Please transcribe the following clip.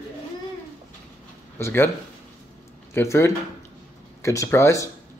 Was it good? Good food? Good surprise?